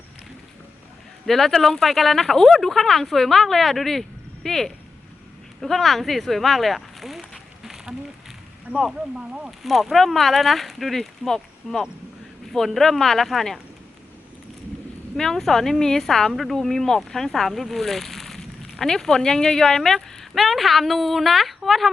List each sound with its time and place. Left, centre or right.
1.3 s a woman's voice: centre
9.1 s speech: centre
9.5 s speech: centre
15.1 s a woman's voice: centre